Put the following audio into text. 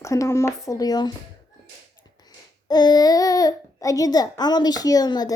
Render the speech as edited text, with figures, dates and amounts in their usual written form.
Kanal mahvoluyor. Acıdı ama bir şey olmadı.